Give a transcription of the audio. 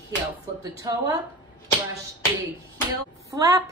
Heel, flip the toe up, brush, dig, heel, flap.